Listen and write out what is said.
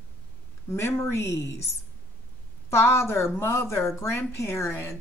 Memories, father, mother, grandparents.